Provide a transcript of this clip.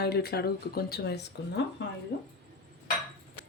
Oil ఇట్లా అడుగుకు కొంచెం వేసుకుందాం ఆయిల్.